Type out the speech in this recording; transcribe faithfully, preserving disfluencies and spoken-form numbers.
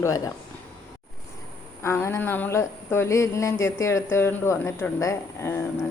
വരാം. അങ്ങനെ നമ്മൾ തൊലിയെല്ലാം ചെത്തി എടുത്തുകൊണ്ട് വന്നിട്ടുണ്ട്.